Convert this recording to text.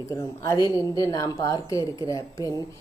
இருக்கிறோம். அதில் இன்று நாம் பார்க்க இருக்கிற பெண்.